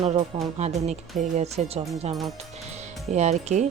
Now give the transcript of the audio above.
অন্যরকম আধুনিক হয়ে গেছে, জমজমাট এই আর কি।